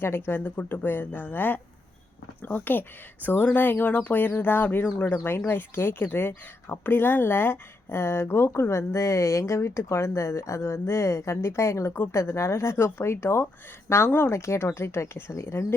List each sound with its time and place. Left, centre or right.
0.0 s speech: left